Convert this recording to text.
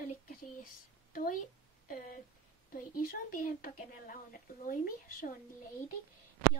Elikkä siis toi isompi hemppa, kenellä on loimi, se on lady. Ja